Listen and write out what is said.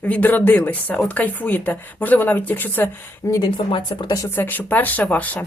Відродилися, от кайфуєте. Можливо, навіть якщо це, мені йде інформація про те, що це якщо перше ваше.